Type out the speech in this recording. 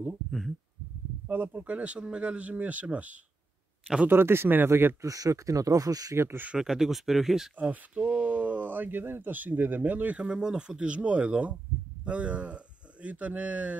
Αλλά προκαλέσαν μεγάλες ζημίες σε εμάς. Αυτό τώρα τι σημαίνει εδώ για τους κτηνοτρόφους, για τους κατοίκους της περιοχής; Αυτό, αν και δεν ήταν συνδεδεμένο, είχαμε μόνο φωτισμό εδώ. Ήτανε